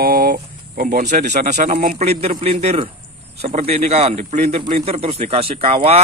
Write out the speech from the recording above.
Pembonsai di sana-sana mempelintir-pelintir seperti ini kan, dipelintir-pelintir terus dikasih kawat.